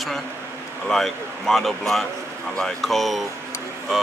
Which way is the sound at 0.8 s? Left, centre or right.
Centre.